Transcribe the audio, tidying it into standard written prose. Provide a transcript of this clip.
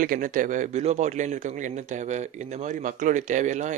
என்ன தேவை, below poverty லைனில் இருக்கவங்களுக்கு என்ன தேவை, இந்த மாதிரி மக்களுடைய தேவையெல்லாம்.